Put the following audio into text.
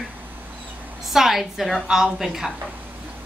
Sides that are all been cut.